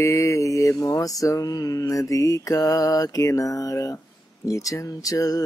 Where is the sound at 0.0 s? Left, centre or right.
Left.